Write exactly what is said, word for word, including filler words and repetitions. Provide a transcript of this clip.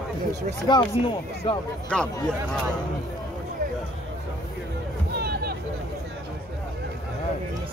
Gav, no. Gav. Gav, yeah. Ah. Yeah.